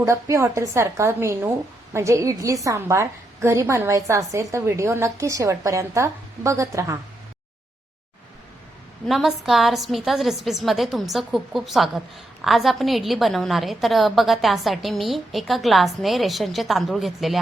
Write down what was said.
उडप्पी हॉटेलसारखा menu म्हणजे इडली सांबार घरी बनवायचा असेल तर व्हिडिओ नक्की शेवटपर्यंत बघत राहा. नमस्कार, स्मिताज रेसिपीजमध्ये तुमचं खूप खूप स्वागत. आज आपण इडली बनवणार आहे. तर बघा, त्यासाठी मी एका ग्लासने रेशनचे तांदूळ घेतलेले.